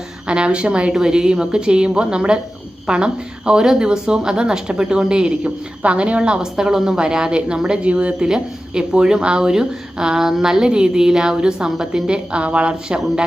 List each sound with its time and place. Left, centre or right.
0.3 s a woman's voice: centre